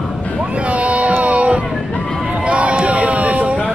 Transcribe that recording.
No. No.